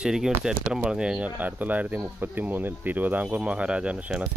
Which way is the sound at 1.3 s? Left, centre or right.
Right.